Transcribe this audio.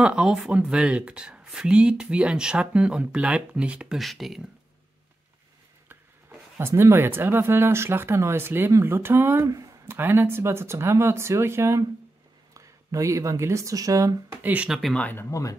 Auf und welkt, flieht wie ein Schatten und bleibt nicht bestehen. Was nehmen wir jetzt? Elberfelder, Schlachter, Neues Leben, Luther, Einheitsübersetzung haben wir, Zürcher, Neue Evangelistische. Ich schnapp mir mal eine. Moment.